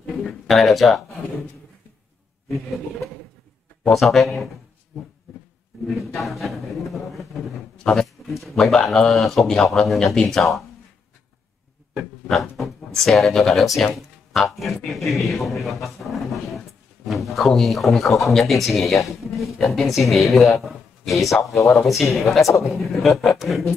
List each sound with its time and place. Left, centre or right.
0.0 s a sound: centre
3.9 s a man's voice: centre
5.9 s a man's voice: centre
7.8 s speech: centre
8.3 s a man's voice: centre
12.3 s a man's voice: centre
21.5 s speech: left
21.8 s a man's voice: centre